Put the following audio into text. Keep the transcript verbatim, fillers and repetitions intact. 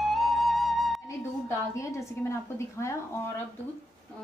मैंने दूध डाल दिया जैसे कि मैंने आपको दिखाया, और अब दूध।